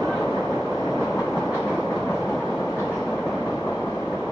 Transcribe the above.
(no speech)